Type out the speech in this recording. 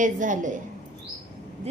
झालंय.